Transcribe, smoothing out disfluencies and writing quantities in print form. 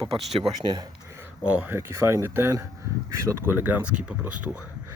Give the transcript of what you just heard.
Popatrzcie właśnie, o, jaki fajny ten. W środku elegancki po prostu.